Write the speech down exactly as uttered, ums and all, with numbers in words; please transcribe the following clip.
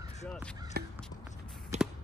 Shot.